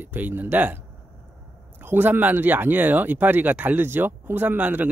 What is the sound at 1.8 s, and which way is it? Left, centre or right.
Speech, centre.